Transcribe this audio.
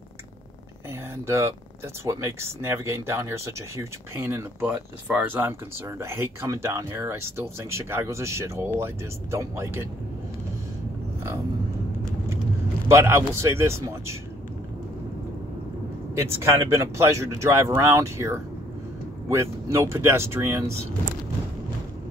And that's what makes navigating down here such a huge pain in the butt as far as I'm concerned. I hate coming down here. I still think Chicago's a shithole. I just don't like it. But I will say this much. It's kind of been a pleasure to drive around here with no pedestrians.